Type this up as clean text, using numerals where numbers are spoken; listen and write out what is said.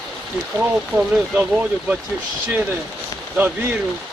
І кров пролив за волю батьківщини, за віру.